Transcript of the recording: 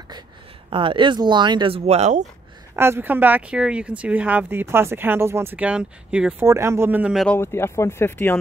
Is lined as well. As we come back here, you can see we have the plastic handles once again. You have your Ford emblem in the middle with the F-150 on